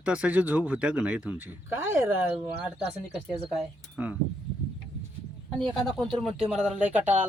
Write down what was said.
तासाची झोप होत्या का नाही तुमची? काय 8 तासांनी कसल्याचं काय. आणि एखादा कोणतरी म्हणतोय मला जरा लय कटाळा.